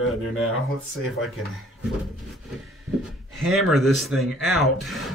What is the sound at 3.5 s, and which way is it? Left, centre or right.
Speech, centre.